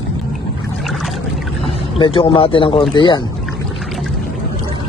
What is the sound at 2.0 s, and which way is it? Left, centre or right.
A man's voice, centre.